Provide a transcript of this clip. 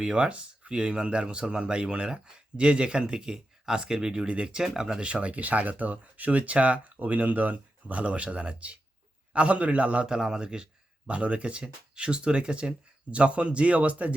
Viewers, প্রিয় ইমানদার মুসলমান ভাই বোনেরা, যে যেখান থেকে আজকের ভিডিওটি দেখছেন আপনাদের সবাইকে স্বাগত, শুভেচ্ছা, অভিনন্দন, ভালোবাসা জানাচ্ছি। আলহামদুলিল্লাহ, আল্লাহ তাআলা আমাদেরকে ভালো রেখেছেন, সুস্থ রেখেছেন। যখন যে অবস্থায়।